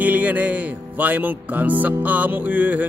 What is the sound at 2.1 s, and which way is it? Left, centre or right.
Music, right.